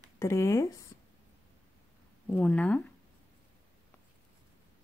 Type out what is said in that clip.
3, 1.